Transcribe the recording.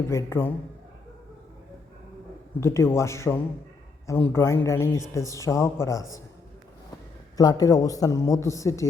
Bedroom, দুটি washroom এবং drawing dining space সহ করা আছে। ফ্ল্যাটের অবস্থান মধু সিটি।